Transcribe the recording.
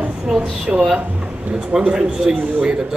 North Shore. It's wonderful to see you all here today.